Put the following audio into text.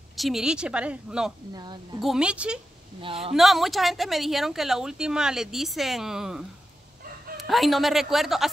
Chimiriche parece. No. No, no. Gumichi. No. No, mucha gente me dijeron que la última le dicen... Ay, no me recuerdo.